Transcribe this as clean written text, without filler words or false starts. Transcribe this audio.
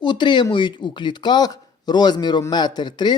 Утримують у клітках розміром 1,3 м.